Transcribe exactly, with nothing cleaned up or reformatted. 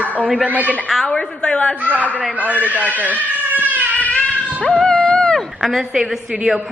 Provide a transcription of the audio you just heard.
It's only been like an hour since I last vlogged and I'm already darker. Ah! I'm gonna save the studio